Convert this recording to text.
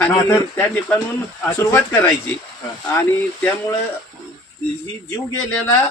आणि त्या ठिकाणून सुरुवात करायची आणि त्यामुळं ही जीव गेलेला.